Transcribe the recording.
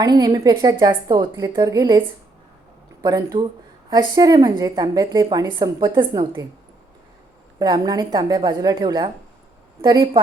पाणी नेहमीपेक्षा जास्त ओतले तर गेलेच, परंतु आश्चर्य म्हणजे तांब्यातले पाणी संपतच नव्हते. ब्राह्मणाने तांब्या बाजूला ठेवला तरी.